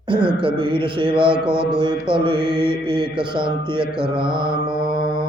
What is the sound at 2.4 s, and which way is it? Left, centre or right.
Mantra, right.